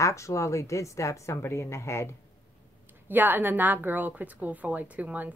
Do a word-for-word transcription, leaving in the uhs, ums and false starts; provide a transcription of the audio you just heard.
Actually did stab somebody in the head. Yeah, and then that girl quit school for like two months.